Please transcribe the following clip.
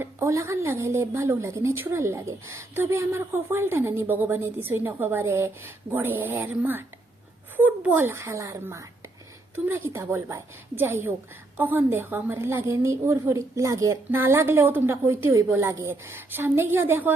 ওলাখান লাগাইলে ভালো লাগে, ন্যাচারাল লাগে। তবে আমার কপালটা নানি ভগবানে দিছইন একেবারে গড়ের মাঠ, ফুটবল খেলার মাঠ। তোমরা কিতা বলবাই? যাই হোক, অখন দেখো আমারে লাগের নি ওর ফরি লাগের, না লাগলেও তোমরা কইতে হইব লাগের। সামনে গিয়া দেখো।